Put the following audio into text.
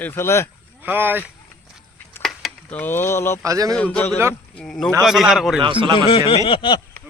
এইফালে। হাই। তো অলপ আজি আমি উৰ্বৰ বিলত নৌকা বিহাৰ কৰিম। নাও চলাম আজি আমি।